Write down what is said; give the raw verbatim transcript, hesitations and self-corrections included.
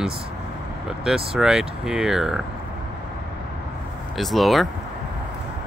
But this right here is lower.